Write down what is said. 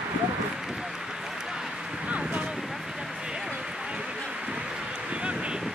No, as long as the referee doesn't care, it's fine.